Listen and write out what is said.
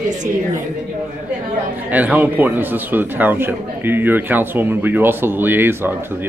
This evening. And how important is this for the township? You're a councilwoman, but you're also the liaison to the